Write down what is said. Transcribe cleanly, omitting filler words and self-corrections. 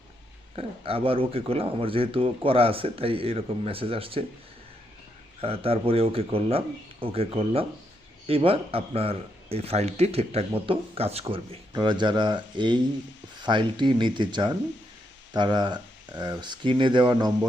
হ্যাঁ, আবার ওকে করলাম। আমার যেহেতু করা আছে তাই এরকম মেসেজ আসছে। তারপরে ওকে করলাম, ওকে করলাম। এবার আপনার এই ফাইলটি ঠিকঠাক মতো কাজ করবে। আপনারা যারা এই ফাইলটি নিতে চান তারা স্ক্রিনে দেওয়া নম্বর।